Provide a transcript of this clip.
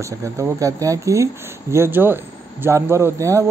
सकें। तो वो कहते हैं कि ये जो जानवर होते हैं वो।